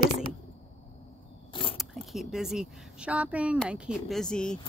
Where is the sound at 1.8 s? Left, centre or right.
Centre.